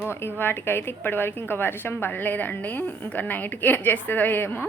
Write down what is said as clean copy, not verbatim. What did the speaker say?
వాటికైతే ఇప్పటి వరకు ఇంకా వర్షం పడలేదండి. ఇంకా నైట్కి ఏం చేస్తుందో ఏమో.